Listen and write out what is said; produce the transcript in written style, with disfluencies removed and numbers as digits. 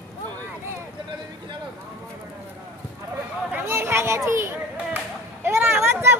আমি এসে গেছি, এবার আবার যাব।